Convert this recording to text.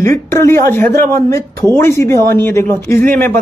Literally आज हैदराबाद में थोड़ी सी भी हवा नहीं है, देख लो। इसलिए मैं।